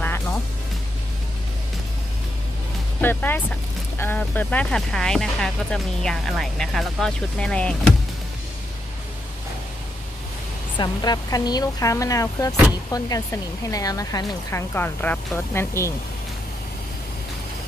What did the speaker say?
ระเนาะ เปิดใต้ถาดท้ายนะคะ ก็จะมียางอะไหล่นะคะ แล้วก็ชุดแม่แรง สำหรับคันนี้ลูกค้ามะนาวเคลือบสีพ่นกันสนิมให้แล้วนะคะหนึ่งครั้งก่อนรับรถนั่นเอง